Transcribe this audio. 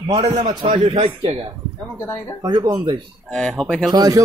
Model number 660 টাকা, 650। হপাই খেয়াল।